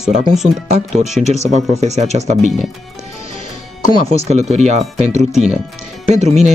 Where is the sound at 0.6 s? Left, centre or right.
Right.